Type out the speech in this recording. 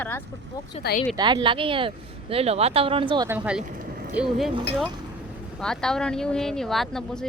રાજકોટ પહોંચ્યું તો એવી ટાઢ લાગે છે. જોઈ લો વાતાવરણ, જુઓ તમે ખાલી, એવું છે મિત્રો વાતાવરણ એવું છે, એની વાત ન પૂછો.